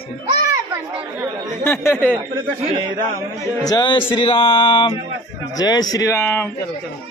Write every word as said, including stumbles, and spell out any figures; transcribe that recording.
Jai Shri Ram, Jai Shri Ram.